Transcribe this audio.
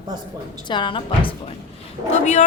5 point. 4 আনা 5 point. তো।